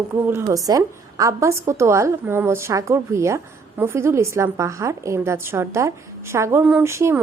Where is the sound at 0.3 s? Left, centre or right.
Centre.